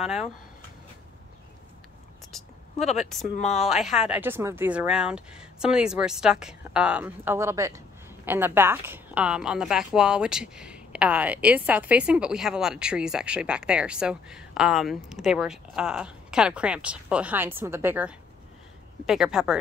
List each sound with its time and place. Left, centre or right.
0.0 s a woman's voice: centre
2.8 s speech: left
3.5 s a woman's voice: centre